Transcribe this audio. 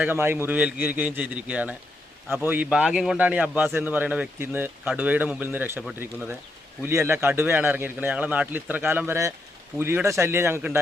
മാരകമായി മുറിവേൽക്കുകയും ചെയ്തിരിക്കുകയാണ്. അപ്പോൾ ഈ ഭാഗ്യം കൊണ്ടാണ് ഈ അബ്ബാസ് എന്ന് പറയുന്ന വ്യക്തി ഇന്ന് കടുവയുടെ മുമ്പിൽ നിന്ന് രക്ഷപ്പെട്ടിരിക്കുന്നത്. പുലിയല്ല, കടുവയാണ് ഇറങ്ങിയിരിക്കുന്നത്. ഞങ്ങളുടെ നാട്ടിൽ ഇത്ര കാലം വരെ പുലിയുടെ ശല്യം ഞങ്ങൾക്ക്.